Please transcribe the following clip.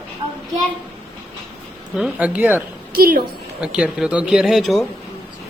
11. 11 kilo. 11 kilo. તો 11 હે જો.